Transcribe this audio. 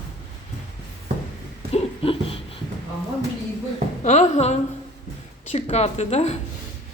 А могли бы. Ага. Чекати, да?